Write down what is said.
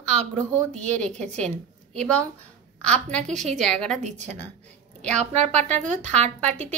আগ্রহ দিয়ে রেখেছেন এবং আপনাকে সেই জায়গাটা দিচ্ছে না। আপনার পার্টনার কিন্তু থার্ড পার্টিতে।